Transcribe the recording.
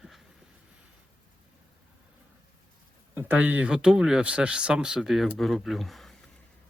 Та й готовлю я все ж сам собі якби роблю.